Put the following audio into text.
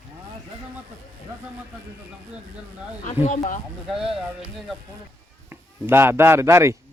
దారి దారి.